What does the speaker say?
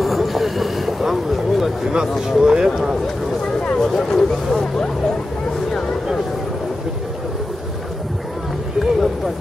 Там 13 человек.